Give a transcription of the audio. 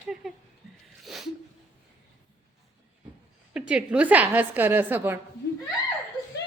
કેટલું સાહસ કરે છે પણ.